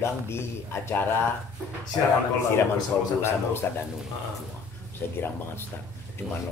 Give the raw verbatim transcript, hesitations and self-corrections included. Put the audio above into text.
Di acara Siraman Kolbu bersama Siraman Kolbu sama Ustadz Danu. Ustadz Danu. Wah, saya girang banget, Ustadz. Cuman.